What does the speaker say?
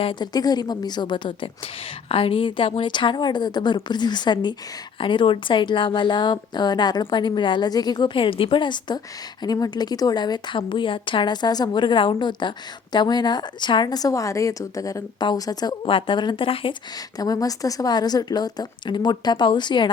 आहे तर ती घरी मम्मीसोबत होते आणि त्यामुळे छान वाटत होतं भरपूर दिवसांनी. आणि रोड साईडला आम्हाला नारळ पाणी मिळालं, जे की खूप हेल्दी पण असतं. आणि म्हटलं की थोडा वेळ थांबूया. छान असा समोर ग्राउंड होता, त्यामुळे ना छान असं वारं येत होतं, कारण पावसाचं वातावरण तर आहेच, त्यामुळे मस्त असं वारं सुटलं होतं आणि मोठा पाऊस येणार.